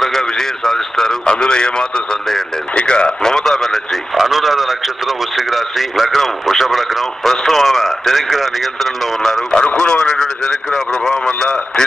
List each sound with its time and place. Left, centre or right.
0.0 s radio: centre
1.3 s a man's voice: centre
2.7 s radio: centre
9.8 s radio: centre
11.1 s a sound: centre